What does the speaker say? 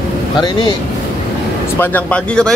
Hari ini sepanjang pagi katanya.